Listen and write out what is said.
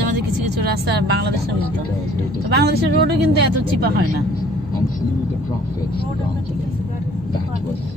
মাঝে কিছু কিছু রাস্তা বাংলাদেশের মতো, তো বাংলাদেশের রোডও কিন্তু এত চিপা হয় না। And slew the prophets wrongfully. That was.